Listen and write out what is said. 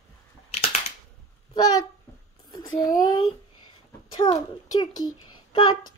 But they Tom Turkey got.